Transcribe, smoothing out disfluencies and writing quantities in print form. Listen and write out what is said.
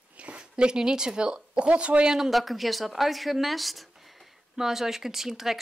Er ligt nu niet zoveel rotzooi in, omdat ik hem gisteren heb uitgemest. Maar zoals je kunt zien trek